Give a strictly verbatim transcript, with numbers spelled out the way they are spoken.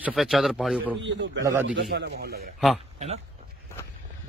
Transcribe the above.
सफेद चादर पहाड़ी ऊपर लगा दी गई है। हाँ। है ना।